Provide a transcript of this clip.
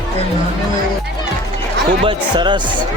ખૂબ જ સરસ.